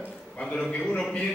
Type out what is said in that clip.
Cuando lo que uno piensa.